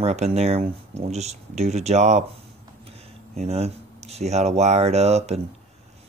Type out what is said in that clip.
Up in there and we'll just do the job, you know, see how to wire it up and.